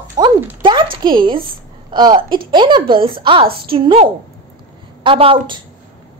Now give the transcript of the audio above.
On that case, it enables us to know about